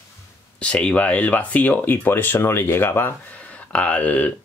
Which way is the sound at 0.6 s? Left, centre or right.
Centre.